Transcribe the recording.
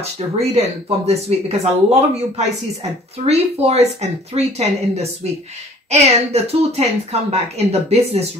The reading from this week, because a lot of you Pisces had 3 4s and 3 10 in this week, and the 2 10s come back in the business.